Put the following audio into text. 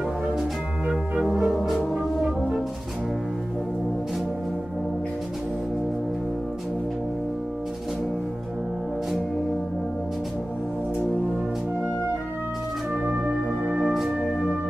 (no speech)